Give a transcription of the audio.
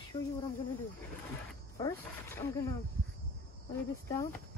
Show you what I'm gonna do. First, I'm gonna lay this down.